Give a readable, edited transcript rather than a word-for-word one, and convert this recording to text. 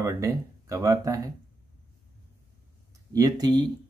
Birthday कब आता है? ये थी।